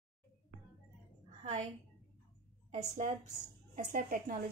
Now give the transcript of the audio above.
Hi, S-Lab Technology.